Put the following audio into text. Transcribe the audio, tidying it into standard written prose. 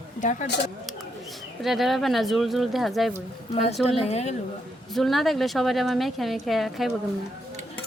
ঢাকার। এটা ব্যাপার না, জুল জুল দেখা যাইব। জুল ভেঙে গেল। জুল না থাকলে সবাই আমার মেখে মেখে খাইব কেমন?